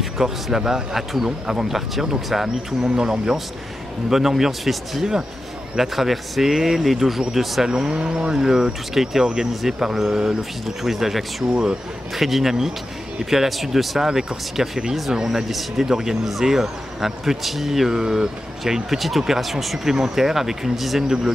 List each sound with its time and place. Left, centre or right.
0.0 s a man's voice: centre
7.6 s speech: centre
8.0 s speech: right
8.3 s speech: centre